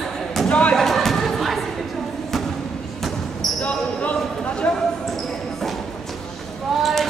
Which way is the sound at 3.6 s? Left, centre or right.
Left.